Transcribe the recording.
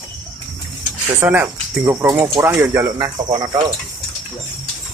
Besok nek dienggo promo kurang ya njaluk neh kok kono tol.